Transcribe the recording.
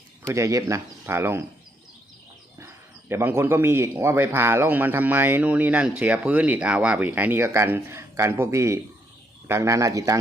เพื่อจะเย็บนะผ่าร่อง แต่บางคนก็มีอีกว่าไปผ่าร่องมันทำไมนู่นนี่นั่นเสียพื้นอีกว่าไปอีกไอ้นี่ก็กันพวกที่ ทางนานาจิตัง